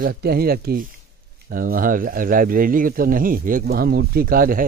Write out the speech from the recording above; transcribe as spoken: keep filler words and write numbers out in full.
रहते हैं या कि वहाँ रायबरेली के तो नहीं, एक वहाँ मूर्तिकार है।